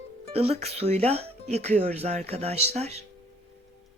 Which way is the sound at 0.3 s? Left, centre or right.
Right.